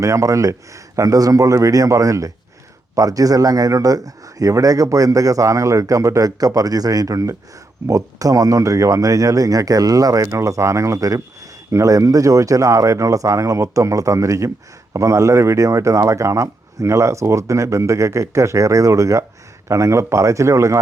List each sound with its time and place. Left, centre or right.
0.0 s a man's voice: right